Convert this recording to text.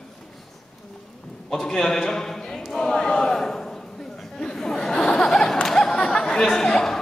어떻게 해야 되죠? 틀렸습니다.